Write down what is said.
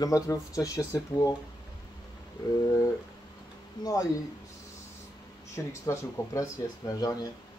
Kilometrów coś się sypło. No i silnik stracił kompresję, sprężanie.